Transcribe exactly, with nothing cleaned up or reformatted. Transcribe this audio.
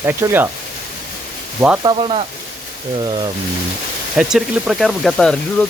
యాక్చువల్గా వాతావరణ హెచ్చరికల ప్రకారం గత రెండు రోజులు.